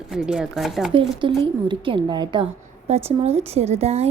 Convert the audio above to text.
റെഡിയാക്കാം കേട്ടോ. വെളുത്തുള്ളി മുറിക്കണ്ട കേട്ടോ. പച്ചമുളക് ചെറുതായി.